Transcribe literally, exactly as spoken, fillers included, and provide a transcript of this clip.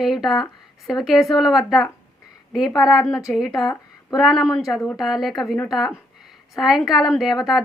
చేయుట, శివకేశవుల వద్ద దీపారాధన చేయుట, పురాణమును చదువుట లేక వినుట, సాయంకాలం దేవతా.